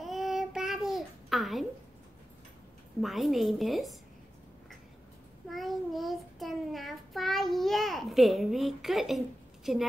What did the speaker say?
Everybody. My name is? My name is Jennifer. Very good. And Jennifer.